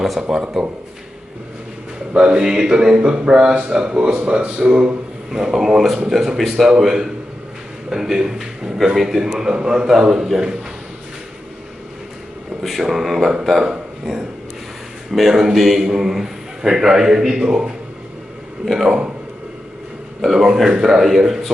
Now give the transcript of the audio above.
Sa kwarto. Bali, ito na yung toothbrush, tapos bath soap, na pamunas mo dyan sa face towel. And then, gamitin mo na mga towel dyan. Tapos yung bathtub. Yan. Meron ding hair dryer dito. Dalawang hair dryer. So,